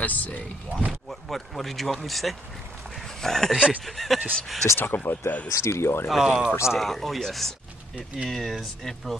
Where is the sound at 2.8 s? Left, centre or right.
Centre.